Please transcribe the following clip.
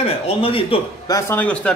Mi? Onunla değil, dur. Ben sana göster.